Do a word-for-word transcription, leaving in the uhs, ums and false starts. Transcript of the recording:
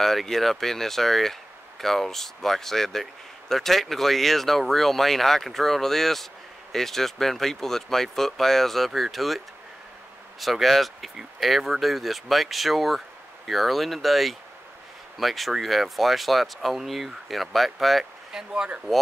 Uh, to get up in this area, because like I said, there, there technically is no real main hiking trail to this. It's just been people that's made footpaths up here to it. So guys, if you ever do this, make sure you're early in the day. Make sure you have flashlights on you in a backpack. And water.